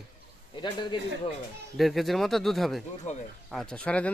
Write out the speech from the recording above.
এটা 1.5 কেজি দুধ হবে। 1.5 কেজির মতো দুধ হবে। দুধ হবে। আচ্ছা, সরাই দেন।